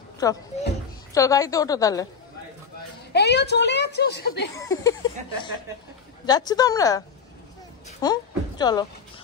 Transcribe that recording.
চল চল গাড়িতে ওঠো তাহলে। এই ও চলে যাচ্ছে ওর সাথে। যাচ্ছি তো আমরা। চলো।